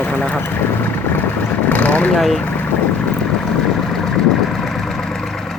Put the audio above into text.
กันแล้วครับ ล้อมันใหญ่